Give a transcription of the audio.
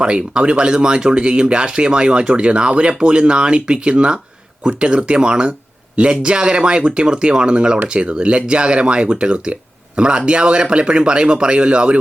പറയും, അവർ പലതും വാങ്ങിച്ചുകൊണ്ട് ചെയ്യും, രാഷ്ട്രീയമായി വാങ്ങിച്ചുകൊണ്ട് ചെയ്യുന്നു. അവരെപ്പോലും നാണിപ്പിക്കുന്ന കുറ്റകൃത്യമാണ്, ലജ്ജാകരമായ കുറ്റകൃത്യമാണ് നിങ്ങളവിടെ ചെയ്തത്. ലജ്ജാകരമായ കുറ്റകൃത്യം. നമ്മൾ അധ്യാപകരെ പലപ്പോഴും പറയുമ്പോൾ പറയുമല്ലോ, അവർ